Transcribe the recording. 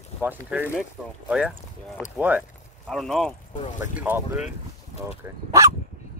Boston Terrier? Mixed, bro. Oh yeah? Yeah. With what? I don't know. Like toddler? Oh, okay.